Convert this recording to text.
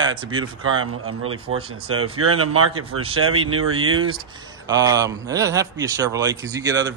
It's a beautiful car. I'm really fortunate. So if you're in the market for a Chevy, new or used, it doesn't have to be a Chevrolet because you get other